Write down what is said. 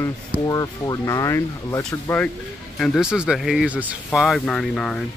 449 electric bike, and this is the Hayes, it's $599.